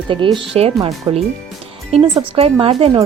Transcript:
ಜೊತೆಗೆ ಶೇರ್ ಮಾಡ್ಕೊಳ್ಳಿ. ಇನ್ನು ಸಬ್ಸ್ಕ್ರೈಬ್ ಮಾಡದೆ.